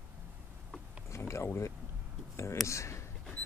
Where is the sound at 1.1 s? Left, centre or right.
Left.